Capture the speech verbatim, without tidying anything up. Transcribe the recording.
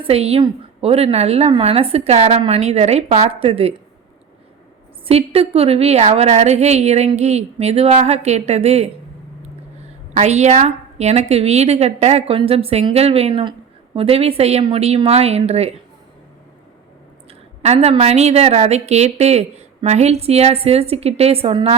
செய்யும் ஒரு நல்ல மனசுக்கார மனிதரை பார்த்தது. சிட்டுக்குருவி அவர் அருகே இறங்கி மெதுவாக கேட்டது, ஐயா, எனக்கு வீடு கட்ட கொஞ்சம் செங்கல் வேணும், உதவி செய்ய முடியுமா என்று. அந்த மனிதர் அதை கேட்டு மகிழ்ச்சியா சிரிச்சுக்கிட்டே சொன்னார்.